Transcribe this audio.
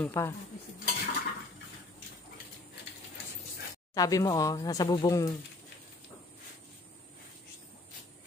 Pa. Sabi mo, oh, nasa bubong.